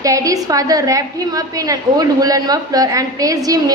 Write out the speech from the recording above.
Teddy's father wrapped him up in an old woolen muffler and placed him.